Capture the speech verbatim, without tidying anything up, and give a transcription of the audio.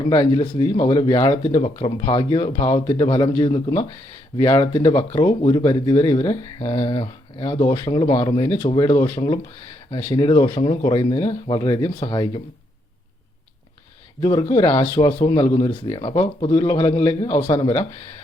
അഞ്ചിലെ സ്ഥിതിയും അതുപോലെ വ്യാഴത്തിന്റെ വക്രം, ഭാഗ്യഭാവത്തിന്റെ ഫലം ചെയ്ത് നിൽക്കുന്ന വ്യാഴത്തിന്റെ വക്രവും ഒരു പരിധിവരെ ഇവരെ ആ ദോഷങ്ങൾ മാറുന്നതിന്, ചൊവ്വയുടെ ദോഷങ്ങളും ശനിയുടെ ദോഷങ്ങളും കുറയുന്നതിന് വളരെയധികം സഹായിക്കും. ഇതിവർക്ക് ഒരു ആശ്വാസവും നൽകുന്നൊരു സ്ഥിതിയാണ്. അപ്പോൾ പൊതുവിലുള്ള ഫലങ്ങളിലേക്ക് അവസാനം വരാം.